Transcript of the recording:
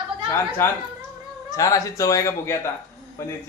छान छान छान अशी चव आहे का बघूया आता पनीरची.